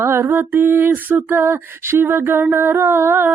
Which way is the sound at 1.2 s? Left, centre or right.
Right.